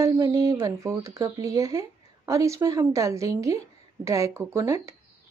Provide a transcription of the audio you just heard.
मैंने 1/4 कप लिया है और इसमें हम डाल देंगे ड्राई कोकोनट।